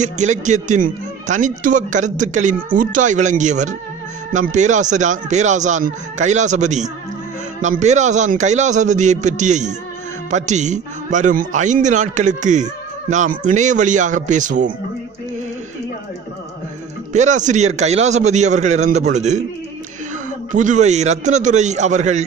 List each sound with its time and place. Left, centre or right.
0.0 s a man's voice: right
17.1 s a man's voice: right
20.5 s a man's voice: right